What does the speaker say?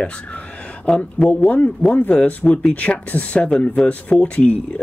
Yes. Well, one verse would be chapter 7, verse 40.